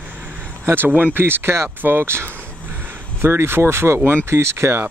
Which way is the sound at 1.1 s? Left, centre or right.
Right.